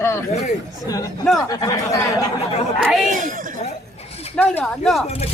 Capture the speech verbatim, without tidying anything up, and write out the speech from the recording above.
ஏய், என்ன? ஐ. என்னடா அண்ணா?